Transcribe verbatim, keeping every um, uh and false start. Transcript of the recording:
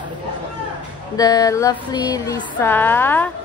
The lovely Lisa.